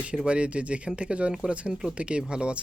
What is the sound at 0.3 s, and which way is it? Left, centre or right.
Speech, right.